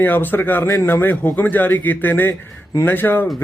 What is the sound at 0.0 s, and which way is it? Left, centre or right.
A man's voice, left.